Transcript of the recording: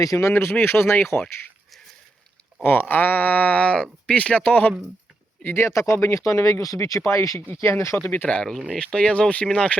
Вона не розуміє, що з неї хочеш. О, а після того йде тако, би ніхто не видів, собі чіпаєш і тягнеш, що тобі треба, розумієш? То є зовсім інакше.